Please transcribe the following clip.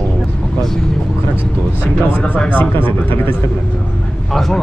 ここからちょっと新幹線で旅立ちたくなった。あ、そう。